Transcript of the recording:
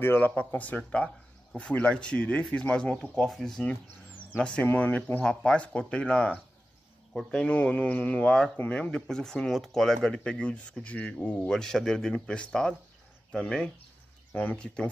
Lá para consertar. Eu fui lá e tirei, fiz mais um outro cofrezinho na semana aí para um rapaz, cortei no arco mesmo. Depois eu fui num outro colega ali, peguei o disco a lixadeira dele emprestado também. Um homem que tem um